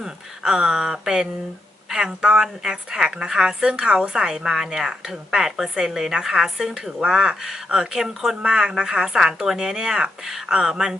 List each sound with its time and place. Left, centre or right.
0.0 s a woman's voice: centre